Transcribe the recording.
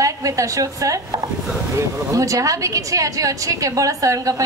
With Ashok sir. ମୁଁ ଯାହା ବି କିଛି ଆଜି ଅଛି, କେବଳ ସାର୍ଙ୍କ ପାଇଁ।